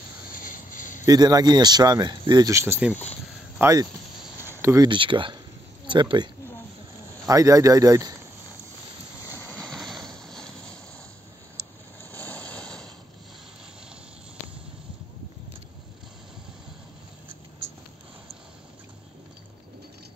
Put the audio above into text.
Ide naginje šrame, vidjet ćeš na snimku. Ajde, tu vidička, cepaj. Ajde, ajde, ajde, ajde.